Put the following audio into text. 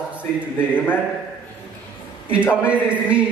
To say today. Amen. It amazes me.